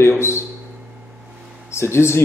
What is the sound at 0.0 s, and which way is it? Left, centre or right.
Speech, left.